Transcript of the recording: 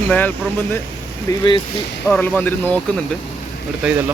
മേൽപ്പറമ്പിന്ന് DYSP അവരെല്ലാം വന്നിട്ട് നോക്കുന്നുണ്ട് ഇവിടുത്തെ ഇതെല്ലാം.